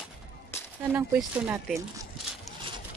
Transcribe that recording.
Saan ang pwesto natin?